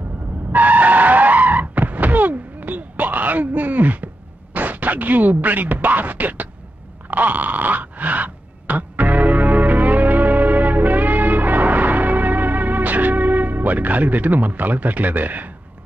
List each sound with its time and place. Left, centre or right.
0.5 s skidding: right
4.6 s speech: right
7.1 s a sound: right